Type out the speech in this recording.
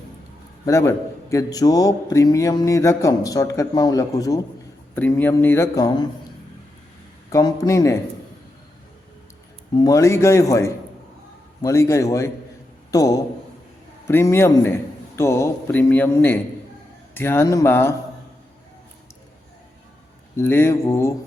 બરાબર, કે જો પ્રીમિયમની રકમ, શોર્ટકટમાં હું લખું છું, પ્રીમિયમની રકમ કંપનીને મળી ગઈ હોય તો પ્રીમિયમને ધ્યાનમાં લેવું.